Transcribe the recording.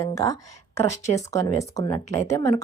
విధంగా క్రష్ చేసుకొని వేసుకున్నట్లయితే మనకు.